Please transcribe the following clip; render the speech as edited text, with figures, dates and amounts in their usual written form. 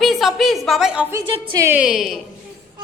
Office office, বাবাই office যাচ্ছে।